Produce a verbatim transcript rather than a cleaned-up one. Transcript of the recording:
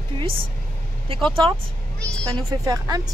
Puce, t'es contente? Oui. Ça nous fait faire un petit